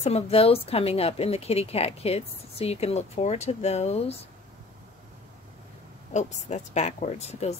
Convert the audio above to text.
Some of those coming up in the KittyKat kits, so you can look forward to those. Oops, that's backwards. It goes